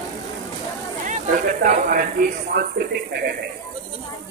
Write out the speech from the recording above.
कलकत्ता भारत की सांस्कृतिक नगर है।